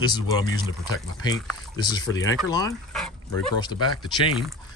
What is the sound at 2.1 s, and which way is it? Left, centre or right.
Speech, left.